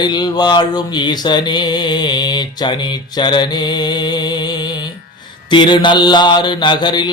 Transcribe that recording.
வாழும் ஈசனே சனீச்சரனே. திருநள்ளாறு நகரில்.